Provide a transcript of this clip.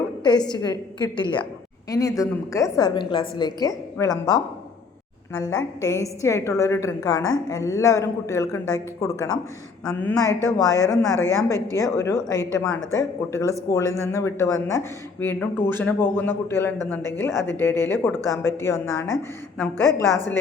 Taste കിട്ടില്ല. ഇനി ഇത് നമുക്ക് സെർവിങ് ഗ്ലാസ്സിലേക്ക് വിളമ്പാം. നല്ല ടേസ്റ്റി ആയിട്ടുള്ളൊരു ഡ്രിങ്കാണ്. എല്ലാവരും കുട്ടികൾക്ക് ഉണ്ടാക്കി കൊടുക്കണം. നന്നായിട്ട് വയറ് നിറയാൻ പറ്റിയ ഒരു ഐറ്റമാണിത്. കുട്ടികൾ സ്കൂളിൽ നിന്ന് വിട്ട് വന്ന് വീണ്ടും ട്യൂഷന് പോകുന്ന കുട്ടികളുണ്ടെന്നുണ്ടെങ്കിൽ അതിന്റെ ഇടയിൽ കൊടുക്കാൻ പറ്റിയ ഒന്നാണ്. നമുക്ക് ഗ്ലാസ്സിലേക്ക്.